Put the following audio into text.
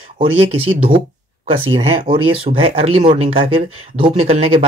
और ये किसी धूप का सीन है और ये सुबह अर्ली मॉर्निंग का है, फिर धूप निकलने के बाद।